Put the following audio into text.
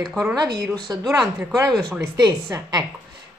Coronavirus, durante il coronavirus sono le stesse, ecco.